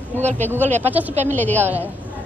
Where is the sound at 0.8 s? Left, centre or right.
Centre.